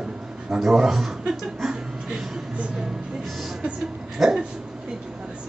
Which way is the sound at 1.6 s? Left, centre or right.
Centre.